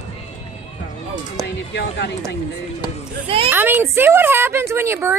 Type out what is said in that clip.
So, I mean, if y'all got anything to do. I mean, see what happens when you brew.